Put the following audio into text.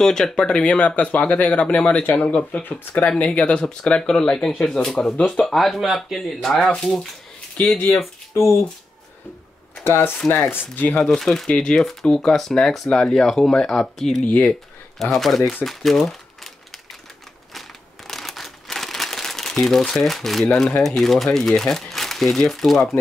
तो चटपट रिव्यू में आपका स्वागत है। अगर आपने हमारे चैनल को अब तक सब्सक्राइब नहीं किया तो सब्सक्राइब करो, like and share जरूर करो। दोस्तों आज मैं आपके लिए लाया हूँ KGF 2 का स्नैक्स। जी हाँ दोस्तों, KGF 2 का स्नैक्स ला लिया हूँ मैं आपके लिए। यहाँ पर देख सकते हो, हीरो से विलन है, हीरो है, ये है KGF 2। आपने।